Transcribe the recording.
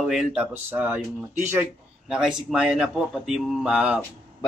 Tapos yung t-shirt na kay Sikmaya na po, pati.